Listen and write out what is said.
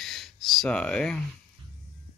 So.